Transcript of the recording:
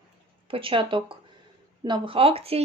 Початок нових акцій.